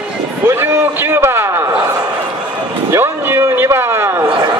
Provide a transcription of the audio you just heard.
59番、42番。